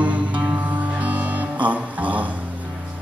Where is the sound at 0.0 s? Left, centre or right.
Right.